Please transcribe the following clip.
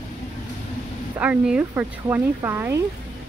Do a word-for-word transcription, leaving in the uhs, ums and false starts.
Are new for twenty-five dollars.